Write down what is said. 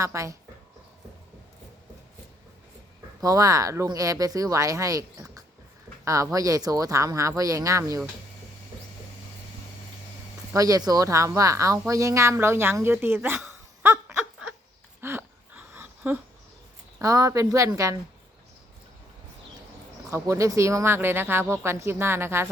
ไป เพราะว่าลุงแอร์ไปซื้อหวายให้ พ่อใหญ่โสถามหาพ่อใหญ่งามอยู่ พ่อใหญ่โสถามว่า เอาพ่อใหญ่งามเราหยังอยู่ตีซะ อ๋อเป็นเพื่อนกัน ขอบคุณ FC มาก ๆ เลยนะคะ พบกันคลิปหน้านะคะ